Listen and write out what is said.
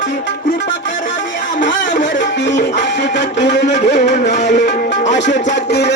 कृपा करावी आम्हावरती. आशेचा किरण घेऊन आलो, आशेचा किरण.